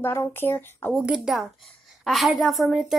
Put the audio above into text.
But I don't care. I will get down. I had down for a minute there.